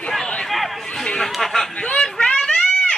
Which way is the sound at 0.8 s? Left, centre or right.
Centre.